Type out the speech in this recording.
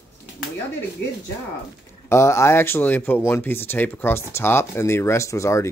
Well, y'all did a good job. I actually put one piece of tape across the top, and the rest was already